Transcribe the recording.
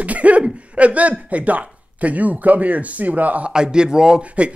again. And then, hey, doc, can you come here and see what I did wrong? Hey,